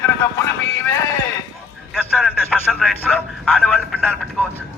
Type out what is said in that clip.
డబ్బులు మీవే. Restaurant special rights లో ఆడవాళ్ళు పిండాలు పెట్టుకోవచ్చు.